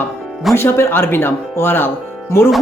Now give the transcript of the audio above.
গুইসাপের আরবি নাম ওয়ারাল। মরুভূমি।